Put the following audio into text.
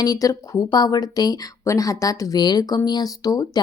तर खूप आवडते, पण हातात वेळ कमी असतो.